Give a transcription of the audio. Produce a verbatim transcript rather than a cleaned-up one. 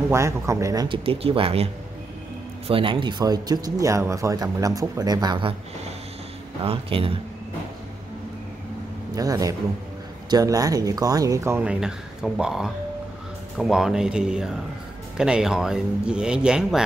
Quá cũng không để nắng trực tiếp chiếu vào nha. Phơi nắng thì phơi trước chín giờ và phơi tầm mười lăm phút rồi đem vào thôi. Đó, cây nè, rất là đẹp luôn. Trên lá thì có những cái con này nè, con bọ. Con bọ này thì cái này họ dán vào.